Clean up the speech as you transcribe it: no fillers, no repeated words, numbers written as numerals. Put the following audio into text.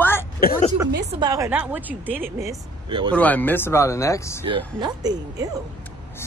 What you miss about her, not what you didn't miss. Yeah, what do I miss about an ex? Yeah. Nothing. Ew.